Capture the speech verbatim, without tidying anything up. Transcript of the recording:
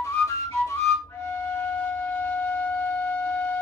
(no speech)